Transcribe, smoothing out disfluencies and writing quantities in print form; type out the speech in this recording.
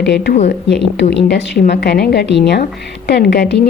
Dua, iaitu industri makanan Gardenia dan Gardenia.